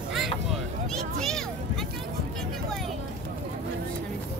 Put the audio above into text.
Me too. I don't get away.